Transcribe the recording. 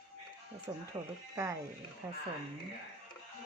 ผสมถั่วลูกไก่ ผสม